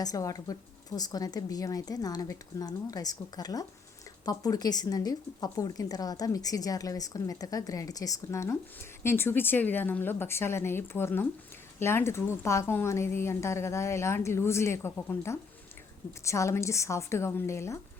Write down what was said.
గ్లాస్లో వాటర్ పోసుకొని అయితే బియ్యం అయితే నానబెట్టుకున్నాను రైస్ కుక్కర్లో. పప్పు ఉడికేసిందండి. పప్పు ఉడికిన తర్వాత మిక్సీ జార్లో వేసుకొని మెత్తగా గ్రైండ్ చేసుకున్నాను. నేను చూపించే విధానంలో భక్ష్యాలు అనేవి పూర్ణం ఎలాంటి పాకం అనేది అంటారు కదా, ఎలాంటి లూజ్ లేకోకుండా చాలా మంచి సాఫ్ట్గా ఉండేలా.